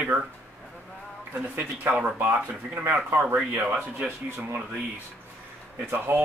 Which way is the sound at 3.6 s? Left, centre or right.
Centre.